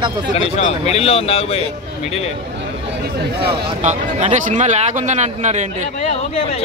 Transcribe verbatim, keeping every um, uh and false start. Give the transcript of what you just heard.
మిడిల్లో ఉంది, మిడిలే. అంటే సినిమా లాగ్ ఉందని అంటున్నారు ఏంటి?